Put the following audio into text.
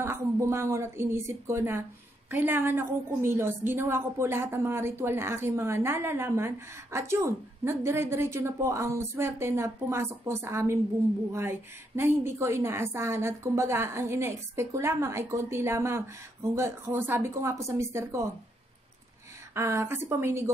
Akong bumangon at inisip ko na kailangan akong kumilos. Ginawa ko po lahat ng mga ritual na aking mga nalalaman at yun, nagdire-diretso na po ang swerte na pumasok po sa aming buong buhay na hindi ko inaasahan. At kumbaga, ang ina-expect ko lamang ay konti lamang. Kung sabi ko nga po sa mister ko, kasi po may negosyo.